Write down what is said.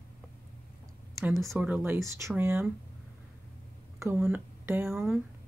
And the sort of lace trim going down.